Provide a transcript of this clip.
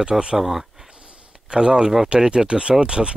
Этого самого. Казалось бы, авторитетный совет.